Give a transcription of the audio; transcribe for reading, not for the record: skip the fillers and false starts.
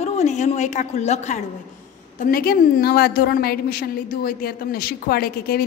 કરવું ને એનું એક આખું લખાણ હોય. તમને કેમ નવા ધોરણમાં એડમિશન લીધું હોય ત્યારે તમને શીખવાડે કે કેવી